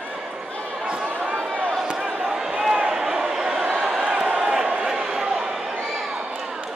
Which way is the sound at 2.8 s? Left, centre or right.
Centre.